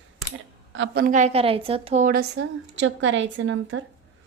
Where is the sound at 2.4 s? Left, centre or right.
Right.